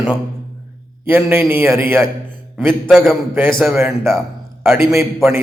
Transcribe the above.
என்னை நீ அறியாய், வித்தகம் பேச வேண்டாம், அடிமைப்பணி.